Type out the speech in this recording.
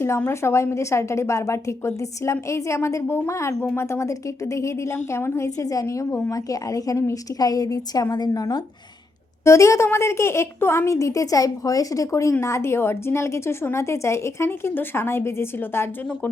আমরা সবাই মিলে শাড়ি টাড়ি বারবার ঠিক করে দিচ্ছিলাম। এই যে আমাদের বৌমা, আর বৌমা তোমাদেরকে একটু দেখিয়ে দিলাম কেমন হয়েছে জানিও বৌমাকে। আর এখানে মিষ্টি খাইয়ে দিচ্ছে আমাদের ননদ। যদিও তোমাদেরকে একটু আমি দিতে চাই, ভয়েস রেকর্ডিং না দিয়ে অরিজিনাল কিছু শোনাতে চাই। এখানে কিন্তু সানাই বেজেছিল, তার জন্য কোনো।